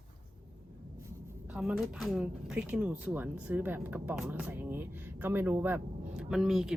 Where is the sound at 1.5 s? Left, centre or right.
Centre.